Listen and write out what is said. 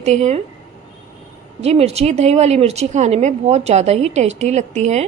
हैं। ये मिर्ची, दही वाली मिर्ची खाने में बहुत ज़्यादा ही टेस्टी लगती है।